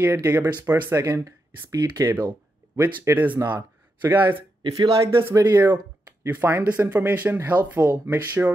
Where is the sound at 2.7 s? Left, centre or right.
Right.